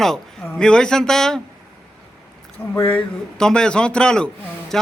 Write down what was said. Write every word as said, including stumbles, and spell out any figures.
మీ వయసు ఎంత? తొంభై ఐదు. తొంభై ఐదు సంవత్సరాలు.